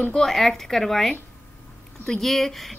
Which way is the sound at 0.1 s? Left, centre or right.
Centre.